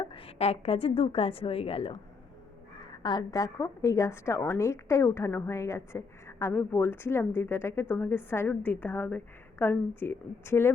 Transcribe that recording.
এক কাজে দু কাজ হয়ে গেল। আর দেখো এই গাছটা অনেকটাই উঠানো হয়ে গেছে। আমি বলছিলাম দিদাটাকে তোমাকে স্যালুট দিতে হবে, কারণ ছেলে।